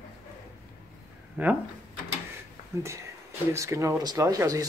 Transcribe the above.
Ja. Und hier ist genau das gleiche. Also hier